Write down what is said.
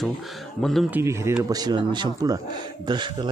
मन्दुम TV हेरेर बसिरहने सम्पूर्ण दर्शकलाई।